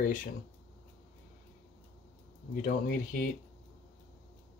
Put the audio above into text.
You don't need heat.